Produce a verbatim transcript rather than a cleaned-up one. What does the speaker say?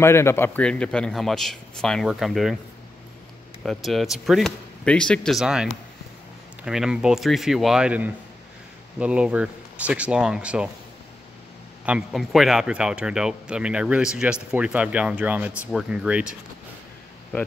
Might end up upgrading depending how much fine work I'm doing. But uh, it's a pretty basic design. I mean, I'm about three feet wide and a little over six long, so I'm, I'm quite happy with how it turned out. I mean, I really suggest the forty-five gallon drum. It's working great.